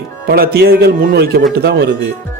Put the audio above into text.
பல தியரிகள் முன்வைக்கப்பட்டு தான் வருது.